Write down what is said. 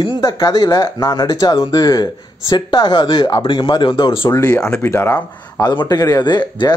இந்த கதையில் நான் நடித்தா அது வந்து செட் ஆகாது அப்படிங்கிற மாதிரி வந்து அவர் சொல்லி அனுப்பிட்டாராம். அது மட்டும் கிடையாது, ஜெ.